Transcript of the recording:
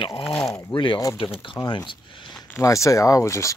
All, really all different kinds. And I say, I was just